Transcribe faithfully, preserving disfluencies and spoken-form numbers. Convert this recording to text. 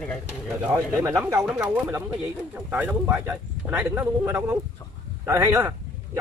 Rồi, rồi để mày lắm câu lắm câu á, mày lắm cái gì? Trời nó muốn bài trời. Hồi nãy đừng nói muốn đâu có muốn. Trời hay nữa hả?